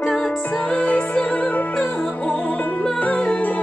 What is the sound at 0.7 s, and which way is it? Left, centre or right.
Music, left.